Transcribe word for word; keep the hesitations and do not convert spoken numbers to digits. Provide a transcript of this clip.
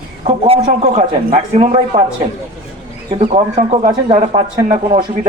খুব কম সংখ্যক আছেন, ম্যাক্সিমামরাই পাচ্ছেন, কিন্তু কম সংখ্যক আছেন যারা পাচ্ছেন না, কোনো অসুবিধা।